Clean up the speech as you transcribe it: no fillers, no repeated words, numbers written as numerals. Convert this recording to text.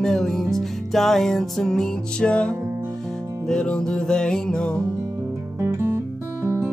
Millions dying to meet you. Little do they know.